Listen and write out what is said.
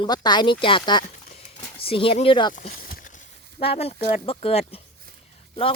บ่ตายนี่จากกะสิเห็นอยู่ดอก ว่ามันเกิดบ่เกิด ลอง